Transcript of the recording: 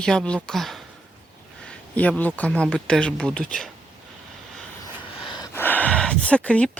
Яблука. Яблука, мабуть, теж будуть. Це кріп.